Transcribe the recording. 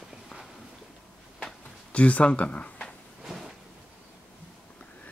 13かな。